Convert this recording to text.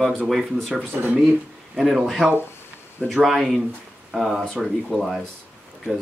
Bugs away from the surface of the meat, and it'll help the drying sort of equalize, because